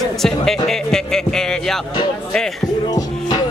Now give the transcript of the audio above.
Sí, ya.